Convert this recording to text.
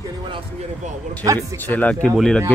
6 लाख की बोली लग गई।